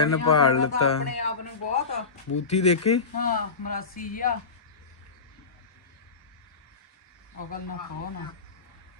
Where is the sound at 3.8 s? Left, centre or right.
Centre.